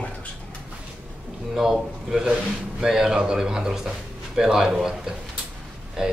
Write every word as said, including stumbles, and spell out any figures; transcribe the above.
No kyllä se meidän osalta oli vähän tuollaista pelailua, että ei.